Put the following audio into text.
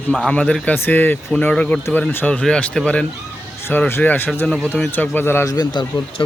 আমাদের কাছে ফোনে অর্ডার করতে পারেন, সরাসরি আসতে পারেন। সরাসরি আসার জন্য প্রথমে চকবাজার আসবেন, তারপর চক।